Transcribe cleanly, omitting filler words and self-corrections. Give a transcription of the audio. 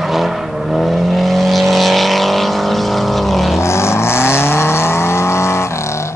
(no speech)